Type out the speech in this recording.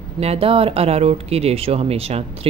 मैदा और अरारोट की रेशो हमेशा 3।